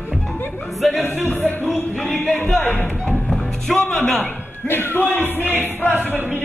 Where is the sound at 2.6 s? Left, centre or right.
Left.